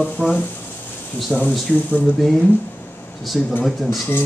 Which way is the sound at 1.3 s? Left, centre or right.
Centre.